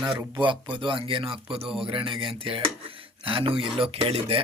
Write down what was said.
ರುಬ್ಬು ಹಾಕ್ಬೋದು, ಹಂಗೇನೋ ಹಾಕ್ಬೋದು ಒಗ್ಗರಣೆಗೆ ಅಂತ ಹೇಳಿ ನಾನು ಎಲ್ಲೋ ಕೇಳಿದ್ದೆ.